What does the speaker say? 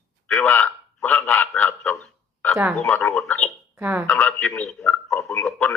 ถือว่าบ่ทันพลาดนะครับช่องครับ จ้ะ ผู้มักโลดนะครับ ค่ะ สำหรับคลิปนี้ก็ขอบคุณขอบคุณ